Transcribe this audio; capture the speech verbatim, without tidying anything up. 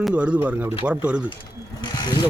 வருது பாருங்க, அப்படி புறப்பட்டு வருது. எங்கே?